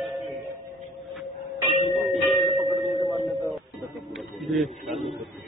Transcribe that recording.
जी।